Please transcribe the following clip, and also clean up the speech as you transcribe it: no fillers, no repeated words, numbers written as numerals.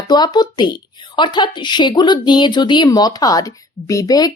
এত আপত্তি? অর্থাৎ সেগুলো নিয়ে যদি মথার বিবেক।